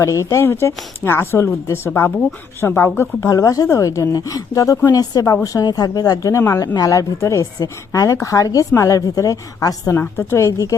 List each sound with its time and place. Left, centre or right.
0.0 s speech: left
1.9 s a woman's voice: left
6.3 s speech: left
6.7 s a woman's voice: left
9.9 s speech: left